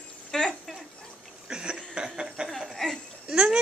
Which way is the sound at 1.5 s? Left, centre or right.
Centre.